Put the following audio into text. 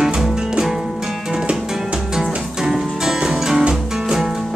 (no speech)